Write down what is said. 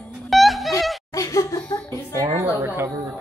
Perform or recover.